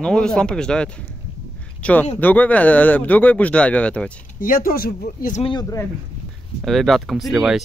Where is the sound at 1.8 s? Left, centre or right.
Left.